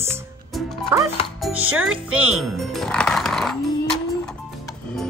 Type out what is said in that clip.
Sure thing.